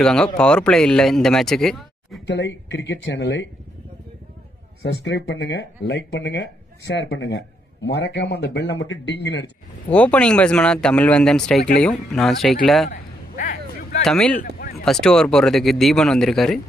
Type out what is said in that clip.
இருக்காங்க. Power play இல்லை இந்த மேட்சுக்கு. தலை கிரிக்கெட் சேனலை சப்ஸ்கிரைப் பண்ணுங்க, லைக் பண்ணுங்க, ஷேர் பண்ணுங்க. மறக்காம அந்த பெல்லை மட்டும் டிங்குன்னு அடிச்சு. ஓப்பனிங் பேட்ஸ்மேனாக தமிழ்வேந்தன் ஸ்ட்ரைக்லையும் நான் ஸ்ட்ரைக்கில் தமிழ் ஃபஸ்ட் ஓவர் போடுறதுக்கு தீபன் வந்திருக்காரு.